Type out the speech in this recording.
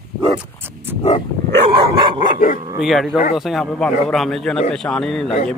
ये डॉग दोस्तों यहाँ पे बांधा और हमें जो है ना पहचान ही नहीं लगी।